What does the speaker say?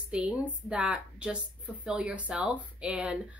Things that just fulfill yourself and